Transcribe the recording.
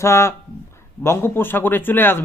বঙ্গোপসাগরে চলে আসবে।